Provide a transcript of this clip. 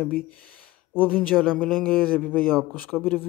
अभी, वो भी इंशाल्लाह मिलेंगे। ज़ेबी भाई आपको उसका भी रिव्यू।